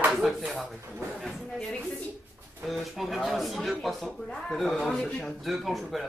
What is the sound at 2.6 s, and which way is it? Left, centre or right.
A woman's voice, centre.